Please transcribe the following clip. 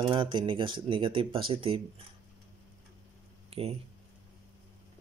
Natin negative positive. Okay.